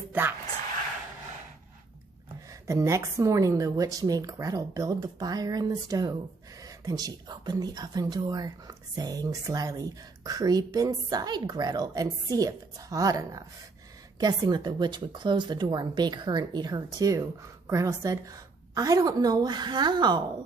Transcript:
That. The next morning, the witch made Gretel build the fire in the stove. Then she opened the oven door, saying slyly, "Creep inside, Gretel, and see if it's hot enough." Guessing that the witch would close the door and bake her and eat her too, Gretel said, "I don't know how."